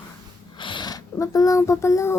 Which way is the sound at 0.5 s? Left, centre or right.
Centre.